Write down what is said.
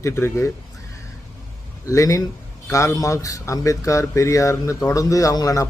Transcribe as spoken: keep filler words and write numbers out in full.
இருக்கு. Lenin, Karl Marx, Ambedkar, பெரியார்னு தொடர்ந்து அவங்கள நான்.